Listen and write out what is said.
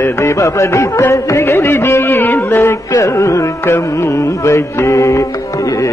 రి ప ని స రి గ రి నీలకంఠం భజే.